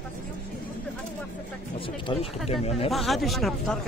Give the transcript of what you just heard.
ما تبطليش قدامي أنا. ما غاديش نهبط.